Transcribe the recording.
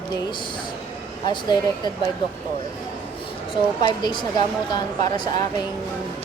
Days as directed by doctor. So, 5 days na gamutan para sa aking